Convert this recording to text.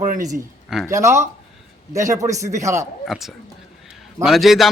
করে নিছি। হ্যাঁ। কেন? দেশের পরিস্থিতি খারাপ। আচ্ছা, মানে যেই দাম।